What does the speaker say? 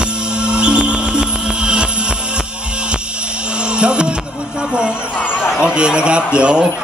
ขอบคุณครับผม โอเคนะครับเดี๋ยว